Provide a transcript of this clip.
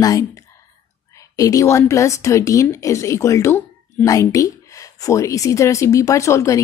9। 81 plus 13 is equal to 94। इसी तरह से B part solve करेंगे।